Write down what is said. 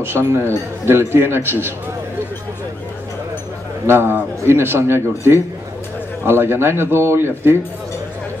Σαν τελετή έναρξης να είναι σαν μια γιορτή, αλλά για να είναι εδώ όλοι αυτοί.